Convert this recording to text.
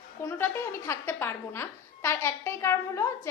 কোনোটাতেই আমি থাকতে পারবো না। তার একটাই কারণ হলো যে